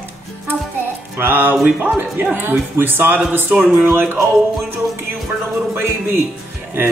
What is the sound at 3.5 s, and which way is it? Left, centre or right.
Speech, right.